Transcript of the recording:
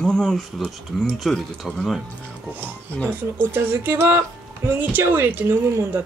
今の人たちって麦茶入れて食べないよね、ご飯。そのお茶漬けは麦茶を入れて飲むもんだ。